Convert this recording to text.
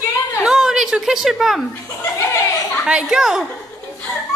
No, Rachel, kiss your bum. Right, go.